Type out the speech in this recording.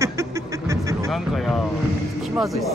なんかや。気まずいっす。